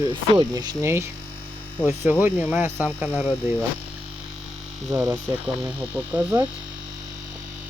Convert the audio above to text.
Сьогоднішній. Ось сьогодні моя самка народила. Зараз як вам його показати.